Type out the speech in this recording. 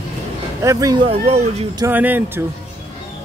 Every road you turn into,